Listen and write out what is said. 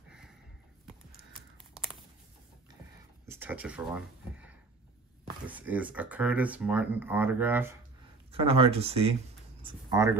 Just touch it for one. This is a Curtis Martin autograph. Kind of hard to see. It's an autograph.